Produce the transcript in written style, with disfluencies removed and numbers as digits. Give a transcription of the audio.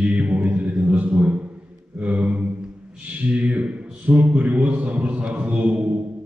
Momentele din război. Și sunt curios, am vrut să aflu.